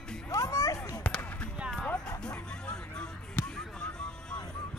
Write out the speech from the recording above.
No mercy.